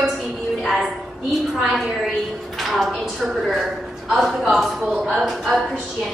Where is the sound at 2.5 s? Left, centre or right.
Centre.